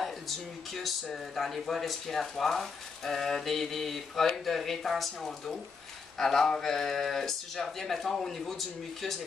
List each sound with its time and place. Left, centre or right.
1.1 s speech: centre